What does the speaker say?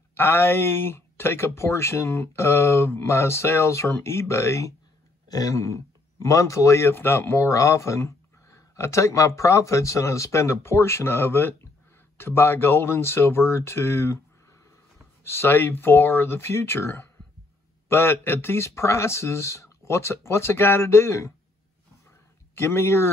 I take a portion of my sales from eBay, and monthly, if not more often, I take my profits and I spend a portion of it to buy gold and silver to save for the future. But at these prices, what's a guy to do? Give me your